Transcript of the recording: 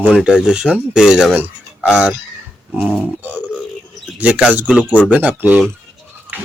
Monetization পেয়ে যাবেন। আর যে কাজগুলো করবেন আপনি।